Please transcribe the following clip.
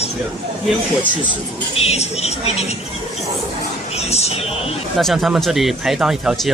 觉，烟火气十足。那像他们这里排档一条街。